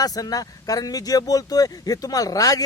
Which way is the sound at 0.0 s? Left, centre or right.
Left.